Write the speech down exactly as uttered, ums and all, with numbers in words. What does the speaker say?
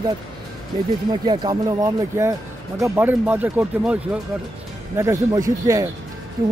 بیٚیہِ دِتۍ تِمو کینٛہہ کملہٕ وملہٕ کینٛہہ، مگر بَڑٕ مدد کوٚر تِمو، مےٚ گژھِ نہٕ مٔشِد کینٛہہ۔